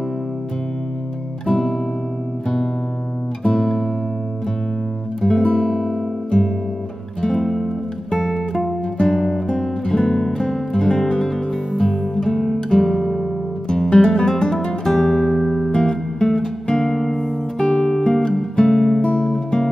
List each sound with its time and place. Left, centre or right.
1.5 s music: centre
3.4 s music: centre
5.3 s music: left
7.2 s music: left
7.4 s music: centre
9.1 s music: centre
9.9 s music: centre
13.9 s music: left; by 15.7 s centre
15.7 s music: left
16.7 s music: centre
18.9 s music: left
19.2 s music: left